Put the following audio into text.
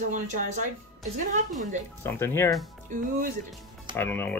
I want a Charizard. It's gonna happen one day. Something here. Ooh, is it? I don't know what.